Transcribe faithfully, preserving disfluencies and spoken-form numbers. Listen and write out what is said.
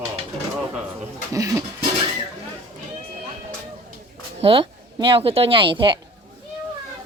เฮ้อแมวคือตัวใหญ่แท้